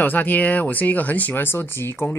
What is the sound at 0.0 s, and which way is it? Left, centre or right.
Speech, left.